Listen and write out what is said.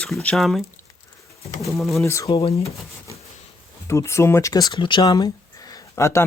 З ключами. Роман, вони сховані. Тут сумочка з ключами. А там.